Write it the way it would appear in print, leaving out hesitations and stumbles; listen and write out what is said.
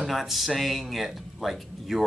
I'm not saying it like you're.